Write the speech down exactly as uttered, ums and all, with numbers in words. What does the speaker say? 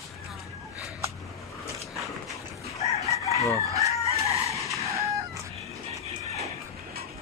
Oh.